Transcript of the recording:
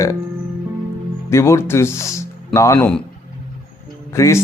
திபுர்த்துஸ் நானும்.